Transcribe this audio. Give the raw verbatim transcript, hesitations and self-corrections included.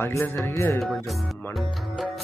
పగిలేసరికి కొంచెం మన్.